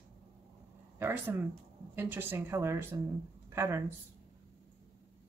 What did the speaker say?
There are some interesting colors and patterns.